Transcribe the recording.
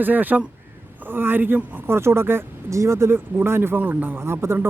ശേഷം ആയിരിക്കും കുറച്ചുകൂടെയൊക്കെ ജീവിതത്തിൽ ഗുണാനുഭവങ്ങളുണ്ടാവുക. 42.